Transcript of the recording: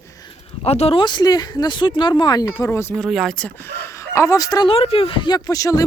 А дорослі несуть нормальні по розміру яйця. А в австралорпів, як почали